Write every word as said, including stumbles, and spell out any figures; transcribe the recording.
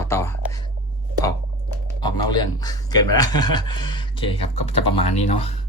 ต่อ ออก ออกนอกเรื่องเกินไปแล้ว โอเคครับ ก็จะประมาณนี้เนาะ